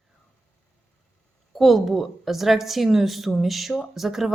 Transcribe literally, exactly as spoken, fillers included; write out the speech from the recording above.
Колбу з реакційною сумішшю закриваємо.